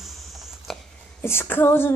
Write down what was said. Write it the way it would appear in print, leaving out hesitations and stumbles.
It's called.